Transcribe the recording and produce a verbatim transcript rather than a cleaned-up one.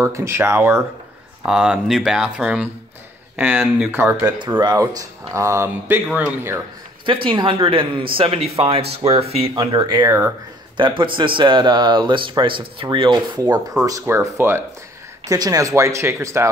And shower, um, new bathroom, and new carpet throughout. Um, big room here, fifteen hundred seventy-five square feet under air. That puts this at a list price of three oh four per square foot. Kitchen has white shaker style.